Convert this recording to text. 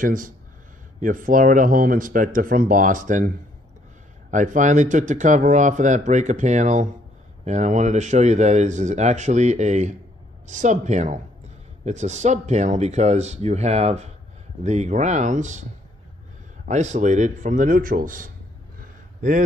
Your Florida home inspector from Boston. I finally took the cover off of that breaker panel, and I wanted to show you that it is actually a subpanel. It's a subpanel because you have the grounds isolated from the neutrals.